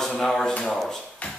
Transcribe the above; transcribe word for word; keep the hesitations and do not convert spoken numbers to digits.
And hours and hours.